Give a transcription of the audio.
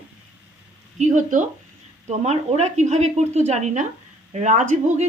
কি হতো তোমার, ওরা কিভাবে করতো জানি না, রাজভোগে।